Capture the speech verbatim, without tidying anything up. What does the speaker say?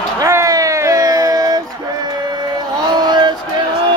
Hey! S G, S G.